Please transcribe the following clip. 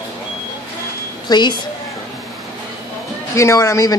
Please? Do you know what I'm even